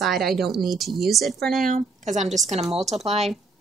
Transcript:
I don't need to use it for now because I'm just going to multiply.